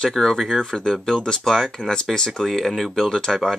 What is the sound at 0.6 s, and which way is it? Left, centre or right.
Speech, centre.